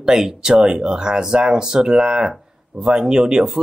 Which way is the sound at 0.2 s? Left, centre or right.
Centre.